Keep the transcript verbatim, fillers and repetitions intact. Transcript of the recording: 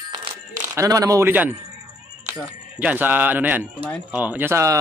Ano naman ang mahuhuli dyan? Sa? Dyan, sa ano na yan? Kumain? Oh, dyan sa.